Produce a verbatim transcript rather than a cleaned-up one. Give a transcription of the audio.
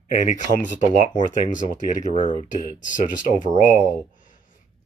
And he comes with a lot more things than what the Eddie Guerrero did. So just overall,